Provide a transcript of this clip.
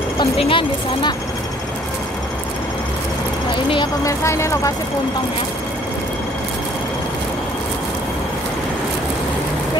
Kepentingan di sana. Nah, ini ya pemirsa, ini lokasi Puntong ya.